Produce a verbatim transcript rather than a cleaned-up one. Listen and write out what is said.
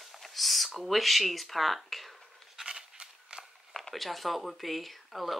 Squishies pack, which I thought would be a little